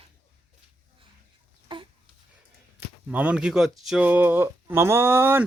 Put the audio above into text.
মামন কি করছো? মামন।